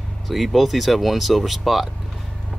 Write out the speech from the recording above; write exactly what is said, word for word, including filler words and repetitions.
So he, both these have one silver spot.